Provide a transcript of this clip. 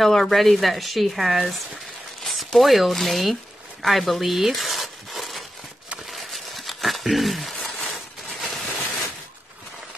Already that she has spoiled me, I believe.